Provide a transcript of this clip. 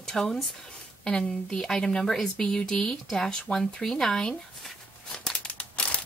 Tones, and the item number is BUD-139.